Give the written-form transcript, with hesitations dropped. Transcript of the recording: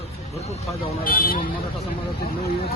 भरपूर फायदा होणार आहे. त्याच्यामुळे मराठा समाजातील नवयुवक.